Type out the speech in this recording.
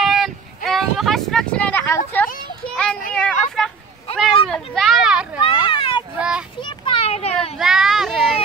En we gaan straks naar de auto. En weer afvragen waar we waren. Vier paarden. We waren.